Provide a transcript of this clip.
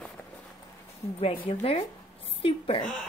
Regular, super.